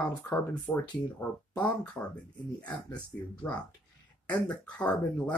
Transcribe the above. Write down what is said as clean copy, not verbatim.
Of carbon-14 or bomb carbon in the atmosphere dropped, and the carbon left.